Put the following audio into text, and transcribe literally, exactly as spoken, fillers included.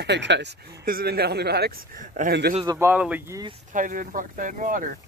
Hey guys, this has been Nell Pneumatics, and this is a bottle of yeast, hydrogen peroxide, and water.